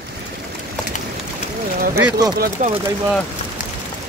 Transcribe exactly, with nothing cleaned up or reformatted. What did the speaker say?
Vitor.